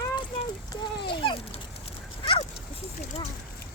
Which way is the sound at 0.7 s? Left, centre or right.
Left.